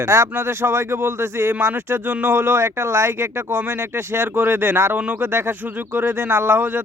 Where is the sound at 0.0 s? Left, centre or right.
Right.